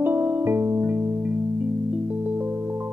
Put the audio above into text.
(no speech)